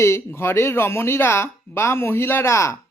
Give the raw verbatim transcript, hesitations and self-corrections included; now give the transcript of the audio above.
ঘরের রমণীরা বা মহিলারা।